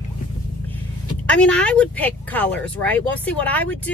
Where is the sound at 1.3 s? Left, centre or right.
Centre.